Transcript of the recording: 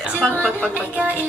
Fuck, fuck, fuck, fuck.